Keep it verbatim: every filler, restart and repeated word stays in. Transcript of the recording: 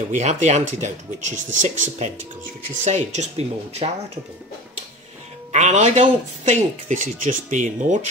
We have the antidote, which is the Six of Pentacles, which is saying just be more charitable. And I don't think this is just being more